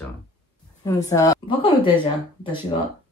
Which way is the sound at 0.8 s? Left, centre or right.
Centre.